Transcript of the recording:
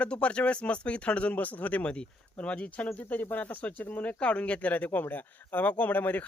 दुपारच्या वेळेस मस्तपैकी थंड जाऊन बसत होते मध्ये, पण माझी इच्छा नव्हती तरी पण आता स्वच्छता म्हणून एक काढून घेतलेला आहे ते कोंबड्या. आता बा कोंबड्यामध्ये.